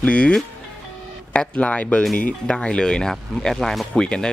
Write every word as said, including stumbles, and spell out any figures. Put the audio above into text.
หรือ add ไลน์เบอร์นี้ได้เลยนะครับ add ไลน์มาคุยกันได้